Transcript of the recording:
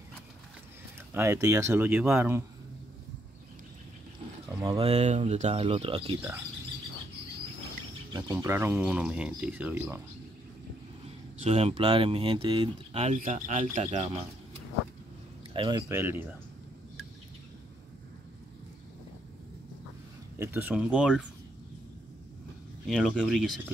A este ya se lo llevaron. Vamos a ver dónde está el otro. Aquí está. Me compraron uno, mi gente, y se lo llevaron. Sus ejemplares, mi gente, alta, alta gama. Ahí no hay pérdida. Esto es un Golf. Miren lo que brilla ese.